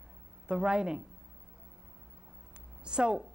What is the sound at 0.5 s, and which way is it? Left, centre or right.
Speech, right.